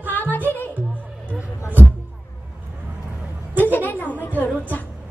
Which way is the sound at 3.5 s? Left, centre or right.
Left.